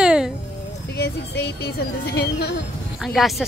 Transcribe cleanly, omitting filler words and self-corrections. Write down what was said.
Sige, 680 isang design. Ang gastos.